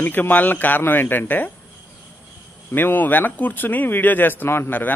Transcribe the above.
పనికి మాలిన కారణం ఏంటంటే మేము వెనక్కి కూర్చుని వీడియో చేస్తున్నాం అంటున్నారు.